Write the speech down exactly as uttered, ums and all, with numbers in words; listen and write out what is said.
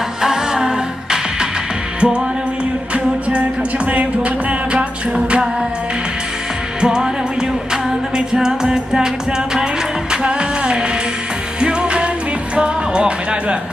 Whatever you do เธอคงจะไม่รู้ว่าน่ารักเท่าไร Whatever you are และไม่ธรรมดาก็เธอไม่เหมือนใคร You make me fall โอ้ออกไม่ได้ด้วย